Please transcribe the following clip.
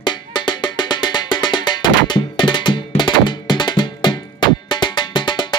(no speech)